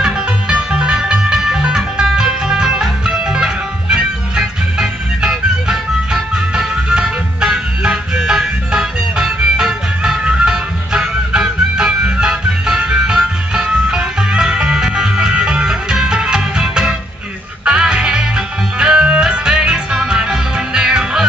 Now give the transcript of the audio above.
And we're trying to, but when faced with a problem, yes, God wants continuous forgiveness. He wants forgiveness. You feel you can afford to do it. And that's what I do. If I had no space for my gloom, there was.